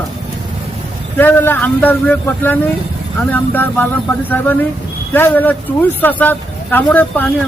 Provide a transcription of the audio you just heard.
त्यावेळेला आमदार विवेक पाटलांनी आणि आमदार बालराम पाटील साहेबांनी त्यावेळेला 24 तासात कामोठे पाणी.